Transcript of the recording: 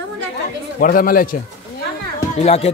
Guárdame leche. Y la que